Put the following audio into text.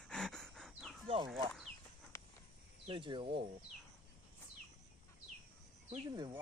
Yao wa. Lei je wo. Hui jin le wa.